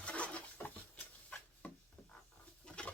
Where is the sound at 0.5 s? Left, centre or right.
Left.